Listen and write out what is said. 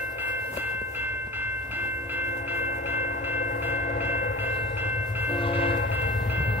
(no speech)